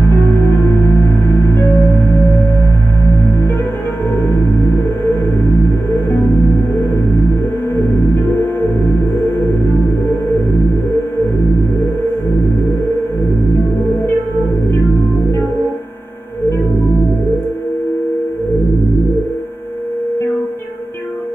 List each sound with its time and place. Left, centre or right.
0.0 s music: left